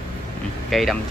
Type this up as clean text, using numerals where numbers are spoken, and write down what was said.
Cây đâm.